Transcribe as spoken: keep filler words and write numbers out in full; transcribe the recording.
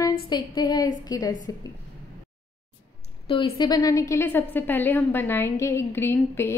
Friends, देखते हैं इसकी रेसिपी। तो इसे बनाने के लिए सबसे पहले हम बनाएंगे एक ग्रीन पेस्ट।